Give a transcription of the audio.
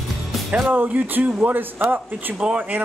Hello YouTube, what is up? It's your boy.